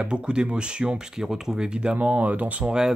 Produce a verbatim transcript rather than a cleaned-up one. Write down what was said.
Beaucoup d'émotions puisqu'il retrouve évidemment dans son rêve.